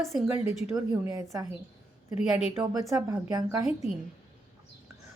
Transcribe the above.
Single डिजिटवर घेऊन यायचं आहे. तर या डेट ऑफ बर्थचा भाग्यांक आहे 3.